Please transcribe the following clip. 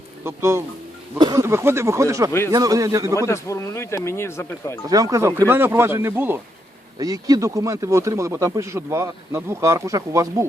Тобто, виходить, що Ви давайте сформулюйте мені запитання. Тож я вам казав, кримінального провадження не було. Які документи ви отримали? Бо там пише, що на двох аркушах у вас був.